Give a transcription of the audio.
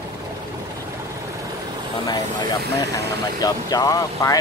Con này mà gặp mấy thằng mà trộm chó khoái.